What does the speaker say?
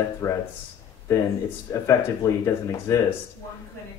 Threats, then it's effectively doesn't exist. One clinic.